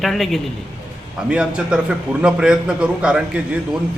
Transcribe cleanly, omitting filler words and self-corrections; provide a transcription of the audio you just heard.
फेटाळले गेलेले. आम्ही आमच्यातर्फे पूर्ण प्रयत्न करू, कारण की जे दोन